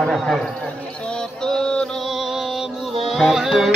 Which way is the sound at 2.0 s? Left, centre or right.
Centre.